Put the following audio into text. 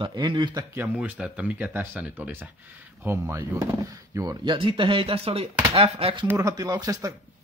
En yhtäkkiä muista, että mikä tässä nyt oli se homma juuri. Ja sitten hei, tässä oli FX-murhatilauksesta.